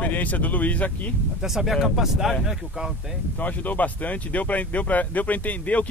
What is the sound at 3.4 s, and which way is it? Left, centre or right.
Speech, left.